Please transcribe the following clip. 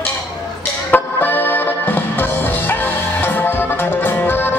(no speech)